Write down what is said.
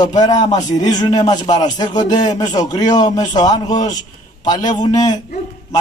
Εδώ πέρα μας στηρίζουνε, μας συμπαραστέκονται, μέσα στο κρύο, μέσα στο άγχος, παλεύουνε.